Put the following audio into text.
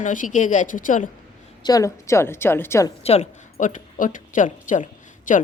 শিখে গেছো। চলো চলো চলো চলো চলো চলো, ওঠ ওঠ, চলো চলো। চলো।